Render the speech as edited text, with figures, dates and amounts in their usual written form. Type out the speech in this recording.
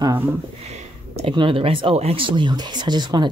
Ignore the rest. Oh, actually, okay, so I just want to